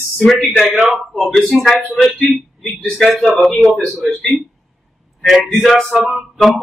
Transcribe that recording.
Schematic diagram of basin type solar still, which describes the working of a solar still, and these are some components.